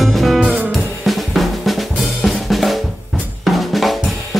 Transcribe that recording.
(no speech)